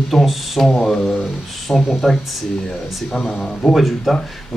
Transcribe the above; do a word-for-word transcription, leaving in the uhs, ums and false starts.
Temps sans, euh, sans contact, c'est quand même un beau résultat.